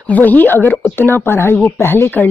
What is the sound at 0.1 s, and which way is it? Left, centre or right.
Speech, left.